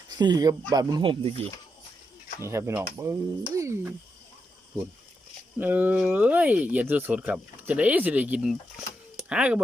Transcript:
นี่ครับบ้านบุญโฮมตะกี้ นี่ครับพี่น้องเอ้ย พุ่น เอ้ยเอียนสดๆครับ จะได้สิได้กิน หาก็บ่